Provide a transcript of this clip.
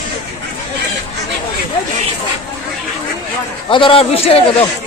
ধরো আর 20 টাকা দাও।